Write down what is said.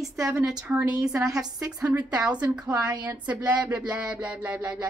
7 attorneys and I have 600,000 clients and blah, blah, blah, blah, blah, blah, blah.